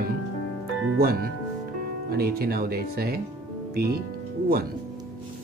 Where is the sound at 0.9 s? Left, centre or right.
Right.